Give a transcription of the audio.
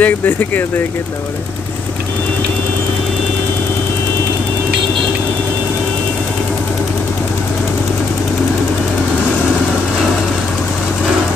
देख देख देख।